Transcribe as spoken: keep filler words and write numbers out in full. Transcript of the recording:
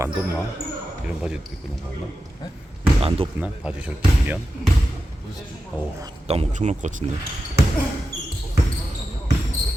안 덥나? 이런 바지 입고 농구하면? 안 덥나? 바지 저렇게 입으면? 어우, 땀 엄청 날 것 같은데.